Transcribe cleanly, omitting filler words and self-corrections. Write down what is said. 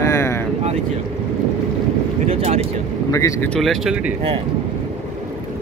হ্যাঁ, আরিচা, এটা হচ্ছে আরিচা। আমরা কি চলে আসছি অলরেডি? হ্যাঁ।